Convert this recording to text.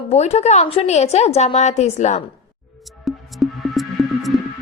বৈঠকে অংশ নিয়েছে জামায়াত ইসলাম।